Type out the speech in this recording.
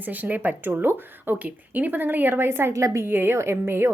പറ്റുള്ളൂ. ഓക്കെ, ഇനിയിപ്പോൾ നിങ്ങൾ ഇയർ വൈസ് ആയിട്ടുള്ള BAയോ MAയോ.